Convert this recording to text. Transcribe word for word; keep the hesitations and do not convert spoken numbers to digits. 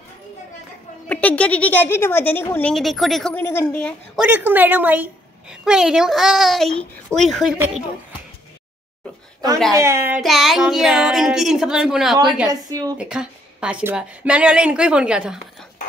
प्रतिज्ञा दीदी कहती दरवाजा नहीं खोलेंगे, देखो देखो कितने गंदे हैं। और देखो मैडम आई, मैडम आई, ओए होए madam. Thank you. इनकी इन सब ने फोन आपको ही किया, देखा आशीर्वाद। मैंने वाले इनको ही फोन किया था।